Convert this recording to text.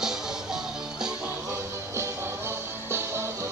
(no speech)